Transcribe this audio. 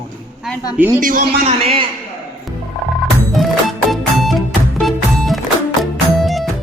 ఆయన ఇంటి బొమ్మ నానే.